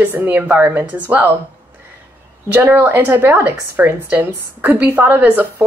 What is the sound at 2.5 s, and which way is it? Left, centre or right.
A woman's voice, right.